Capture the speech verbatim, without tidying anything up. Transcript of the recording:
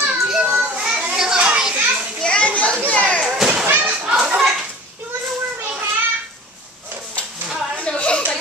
You're a loser. You wanna wear my hat?